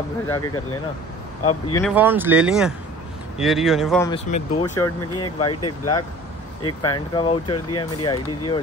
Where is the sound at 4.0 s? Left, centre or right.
Left.